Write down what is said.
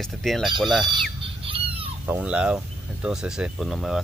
Este tiene la cola para un lado, entonces pues no me va a